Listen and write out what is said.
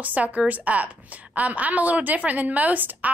Suckers up. I'm a little different than most.